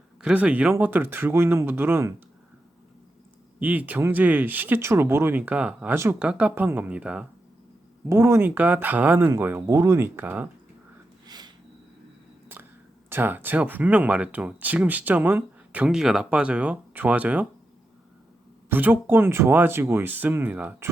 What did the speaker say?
그래서 이런 것들을 들고 있는 분들은 이 경제 시계추를 모르니까 아주 깝깝한 겁니다. 모르니까 당하는 거예요. 모르니까. 자, 제가 분명 말했죠. 지금 시점은 경기가 나빠져요? 좋아져요? 무조건 좋아지고 있습니다.